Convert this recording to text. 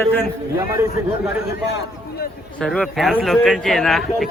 सर्व फॅन्स लोकांचे आहे ना.